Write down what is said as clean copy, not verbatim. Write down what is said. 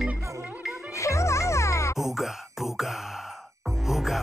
Booga, booga, booga.